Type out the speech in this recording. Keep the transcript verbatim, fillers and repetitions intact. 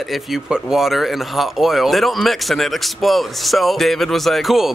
If you put water and hot oil, they don't mix and it explodes. So David was like, cool,